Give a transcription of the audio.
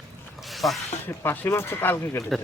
পাশে মাছ তো কালকে কেটেছে।